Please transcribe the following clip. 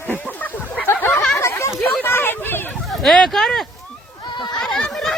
ए, का रे?